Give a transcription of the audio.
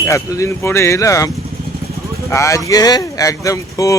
এতদিন পরে এলাম, আজকে একদম।